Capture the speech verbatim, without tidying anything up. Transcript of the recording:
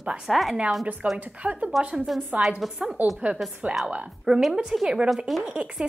Butter, and now I'm just going to coat the bottoms and sides with some all-purpose flour. Remember to get rid of any excess